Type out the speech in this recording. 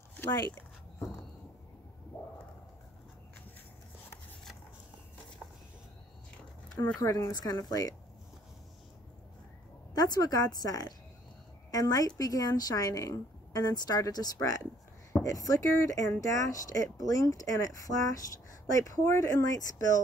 Light. I'm recording this kind of late. That's what God said. And light began shining, and then started to spread. It flickered and dashed, it blinked and it flashed. Light poured and light spilled.